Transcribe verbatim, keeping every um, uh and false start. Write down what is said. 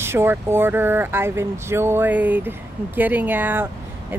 Short order. I've enjoyed getting out and